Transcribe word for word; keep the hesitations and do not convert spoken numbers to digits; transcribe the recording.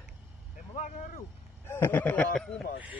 Ei mä vähän ruu.